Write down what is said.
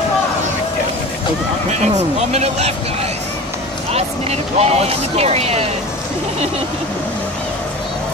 1 minute left, guys. Last minute of play in the period.